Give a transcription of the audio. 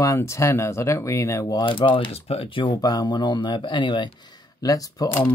Antennas. I don't really know why. I'd rather just put a dual band one on there. But anyway, let's put on